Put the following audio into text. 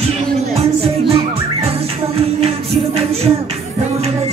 Dá uma jogadinha.